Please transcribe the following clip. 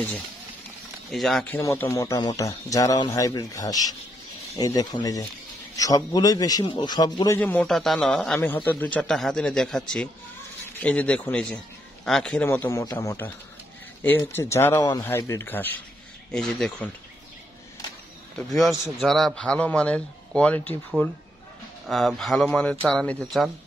এই যে আখের মতো মোটা মোটা জারাওয়ান হাইব্রিড ঘাস। এই দেখুন, এই যে সবগুলোই যে মোটা তা না, আমি হয়তো দু চারটা হাতে নিয়ে দেখাচ্ছি। এই যে দেখুন, এই যে আখের মতো মোটা মোটা, এই হচ্ছে জারাওয়ান হাইব্রিড ঘাস। এই যে দেখুন। তো ভিউয়ার্স, যারা ভালো মানের কোয়ালিটি ফুল ভালো মানের চারা নিতে চান।